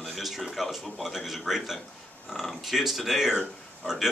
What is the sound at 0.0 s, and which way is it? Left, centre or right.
A man's voice, centre.